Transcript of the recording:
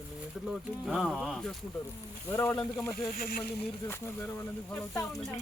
మీ ఇంటిలో వచ్చి చేసుకుంటారు. వేరే వాళ్ళు ఎందుకమ్మా చేయట్లేదు? మళ్ళీ మీరు చేస్తున్నారు, వేరే వాళ్ళు ఎందుకు ఫాలో చేయట్లేదు?